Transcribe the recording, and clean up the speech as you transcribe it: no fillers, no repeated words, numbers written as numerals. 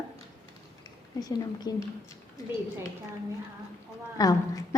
ไม่ใช่นมกิน บีบใส่จานไหมคะ เพราะว่า อ้าว